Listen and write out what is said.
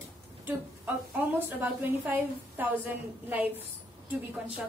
Took almost about 25,000 lives to be constructed.